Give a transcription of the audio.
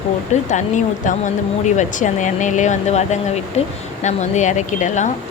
போட்டு தண்ணி ஊற்றாம வந்து மூடி வச்சு அந்த எண்ணெயிலே வந்து வதங்க விட்டு நம்ம வந்து இறக்கிடலாம்.